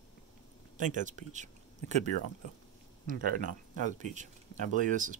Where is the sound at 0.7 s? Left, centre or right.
Centre.